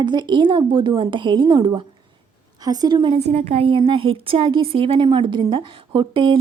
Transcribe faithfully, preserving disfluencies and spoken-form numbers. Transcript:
ಏನಾಗ್ಬೋದು ಅಂತ ಹೇಳಿ ನೋಡುವ. ಹಸಿರು ಮೆಣಸಿನಕಾಯಿಯನ್ನು ಹೆಚ್ಚಾಗಿ ಸೇವನೆ ಮಾಡೋದ್ರಿಂದ ಹೊಟ್ಟೆಯಲ್ಲಿ.